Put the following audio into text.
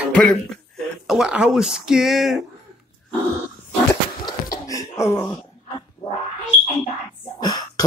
Put it. I was scared. Hold on.